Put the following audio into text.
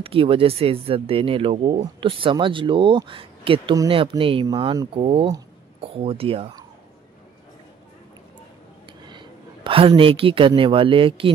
की वजह से इज़्ज़त देने लगो तो समझ लो कि तुमने अपने ईमान को खो दिया। हर नेकी करने वाले की।